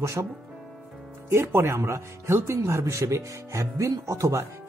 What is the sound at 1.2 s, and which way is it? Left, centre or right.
A man's voice, right.